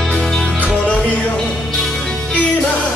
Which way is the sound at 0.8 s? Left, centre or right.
Left.